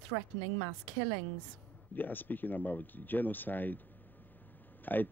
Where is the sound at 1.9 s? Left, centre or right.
Left.